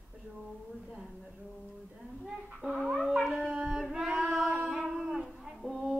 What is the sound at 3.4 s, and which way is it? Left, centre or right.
Howl, centre.